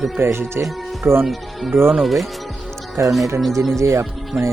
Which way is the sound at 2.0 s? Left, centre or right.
Centre.